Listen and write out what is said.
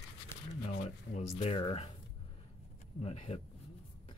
No, it was there. And that hit.